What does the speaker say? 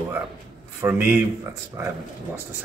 For me, I haven't lost a